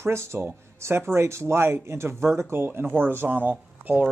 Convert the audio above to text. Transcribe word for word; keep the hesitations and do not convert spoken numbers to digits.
Crystal separates light into vertical and horizontal polarizations.